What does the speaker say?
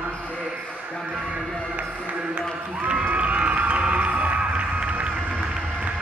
Got man love, got selling love, keep.